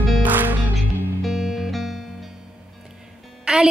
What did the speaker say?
Allez.